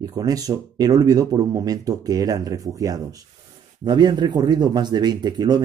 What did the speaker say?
Y con eso él olvidó por un momento que eran refugiados. No habían recorrido más de 20 kilómetros.